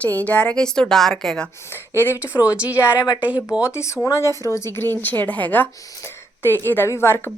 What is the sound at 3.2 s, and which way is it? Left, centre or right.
Speech, centre.